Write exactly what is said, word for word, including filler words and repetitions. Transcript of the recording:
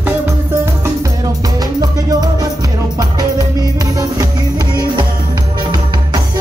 Te voy a ser sincero que eres lo que yo más quiero, parte de mi vida, chiquilina.